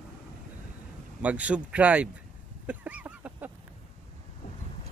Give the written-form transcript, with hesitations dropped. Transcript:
Mag-subscribe.